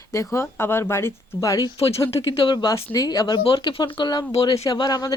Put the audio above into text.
দেখো আবার বাড়ি বাড়ি পর্যন্ত কিন্তু আবার বাস নেই। আবার বরকে ফোন করলাম, বর এসে আবার আমাদের।